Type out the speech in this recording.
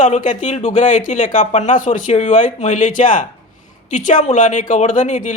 तालुक्यातील डुगरा येथील एका 50 वर्षीय विवाहित महिलेच्या तिच्या मुलाने कवर्धन येथील.